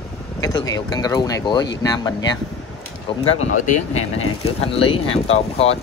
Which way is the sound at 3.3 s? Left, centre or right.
Left.